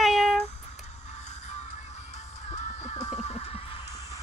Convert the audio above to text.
Kaya.